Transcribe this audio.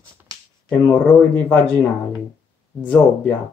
Emorroidi vaginali, zobbia.